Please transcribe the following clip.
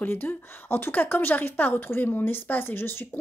Les deux. En tout cas, comme j'arrive pas à retrouver mon espace et que je suis